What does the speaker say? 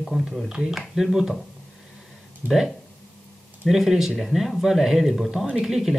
contrôle V لل bouton. باهي، نريفريشي لهنا، voilà هذه ال bouton، نكليكي.